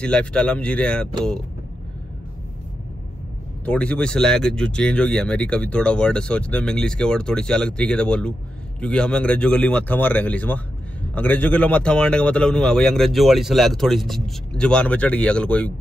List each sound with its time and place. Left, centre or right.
0.0 s speech: centre
3.6 s speech: centre